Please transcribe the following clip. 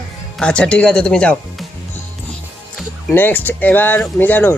আচ্ছা ঠিক আছে, তুমি যাও। নেক্সট এবার মিজানুর।